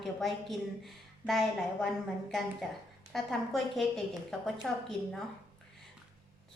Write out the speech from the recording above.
เก็บไว้กินได้หลายวันเหมือนกันจ้ะถ้าทำกล้วยเค้กเด็กๆเขาก็ชอบกินเนาะ